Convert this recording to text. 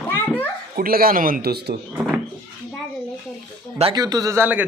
कुठलं गाणं म्हणतोस तू? दाखव, तुझं झालं का?